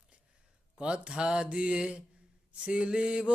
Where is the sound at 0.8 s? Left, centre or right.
Right.